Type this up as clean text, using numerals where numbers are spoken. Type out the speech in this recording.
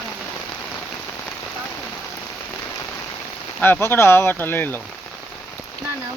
હા, પકડો, આવા તો લઈ લો. ના ના.